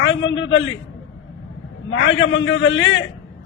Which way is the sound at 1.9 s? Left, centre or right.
Left.